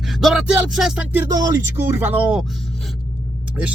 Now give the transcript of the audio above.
Dobra, ty, ale przestań pierdolić, kurwa, no! Jeszcze.